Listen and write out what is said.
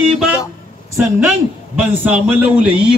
Ba, sannan ban samu laulayi.